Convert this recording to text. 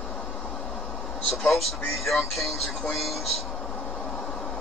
Supposed to be young kings and queens.